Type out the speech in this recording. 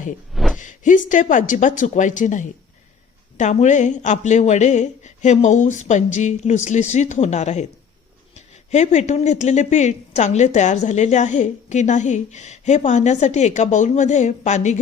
ही step अजिबात चुकवायची नाही, त्यामुळे आपले वडे हे मऊ, स्पंजी, लुसलुसीत होणार आहेत. हे फेटून घेतलेले पीठ चांगले तयार झालेले आहे की नाही हे पाहण्यासाठी एका बाउलमध्ये पाणी.